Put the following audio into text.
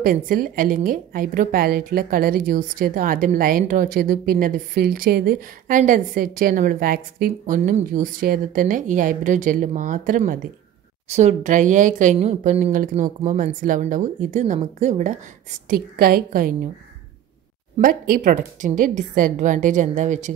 Pencil അല്ലെങ്കിൽ eyebrow പാലറ്റിലെ colour use ചെയ്ത് ആദ്യം ലൈൻ ഡ്രോ ചെയ്തു, പിന്നെ അത് ഫിൽ ചെയ്ത് ആൻഡ് അത് സെറ്റ് ചെയ്യാൻ നമ്മൾ വാക്സ് ക്രീം ഒന്നും യൂസ് ചെയ്യാതെ തന്നെ ഈ ഐബ്രോ ജെല്ല് മാത്രം മതി. സോ ഡ്രൈ ആയി കഴിഞ്ഞു. ഇപ്പം നിങ്ങൾക്ക് നോക്കുമ്പോൾ മനസ്സിലാവുണ്ടാവും ഇത് നമുക്ക് ഇവിടെ സ്റ്റിക്കായി കഴിഞ്ഞു. ബട്ട് ഈ പ്രൊഡക്റ്റിന്റെ ഡിസഡ്വാൻറ്റേജ് എന്താ വെച്ച്